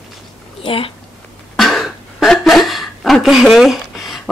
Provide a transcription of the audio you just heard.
Yeah. Okay.